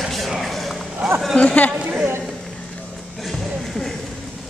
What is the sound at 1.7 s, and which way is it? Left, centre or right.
Chatter, right.